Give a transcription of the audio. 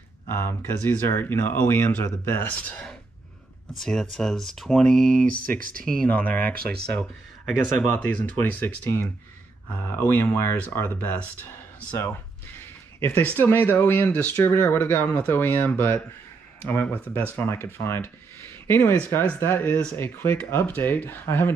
Because these are, you know, OEMs are the best. Let's see, that says 2016 on there actually. So I guess I bought these in 2016. OEM wires are the best. So if they still made the OEM distributor, I would have gotten with OEM, but I went with the best one I could find. Anyways, guys, that is a quick update. I haven't